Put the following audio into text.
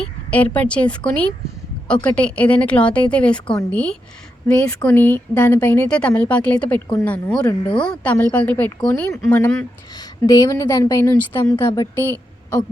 ఏర్పాటు చేసుకొని ఒకటి ఏదైనా క్లాత్ అయితే వేసుకోండి. వేసుకొని దానిపైన అయితే తమలపాకులు అయితే పెట్టుకున్నాను. 2 తమలపాకులు పెట్టుకొని మనం దేవుణ్ణి దానిపైన ఉంచుతాం కాబట్టి. ఒక.